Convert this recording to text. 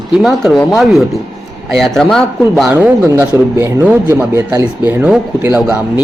કરવામાં આવ્યું હતું. આ યાત્રામાં કુલ 92 ગંગા સ્વરૂપ બહેનો, જેમાં 42 બહેનો ખુટેલાવ ગામની.